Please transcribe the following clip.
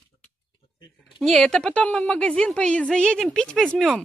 Не, это потом мы в магазин заедем, пить возьмем.